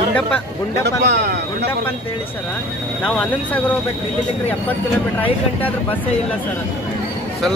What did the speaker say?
ಗುಂಡಪ್ಪ ಅಂತ ಹೇಳಿ ಸರ್. ನಾವು ಅನಂತ ಸಾಗರ ಹೋಗ್ಬೇಕು. ಇಲ್ಲಿ 70 ಕಿಲೋಮೀಟರ್ 5 ಗಂಟೆ ಆದ್ರೆ ಬಸ್ಸೇ ಇಲ್ಲ ಸರ್.